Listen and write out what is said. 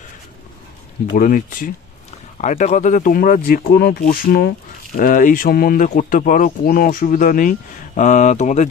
ভরে নিচ্ছি। আরেকটা কথা যে তোমরা যে কোনো প্রশ্ন এই সম্বন্ধে করতে পারো, কোনো অসুবিধা নেই। তোমাদের।